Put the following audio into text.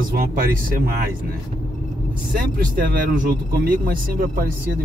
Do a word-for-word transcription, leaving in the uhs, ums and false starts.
Vão aparecer mais, né? Sempre estiveram junto comigo, mas sempre aparecia de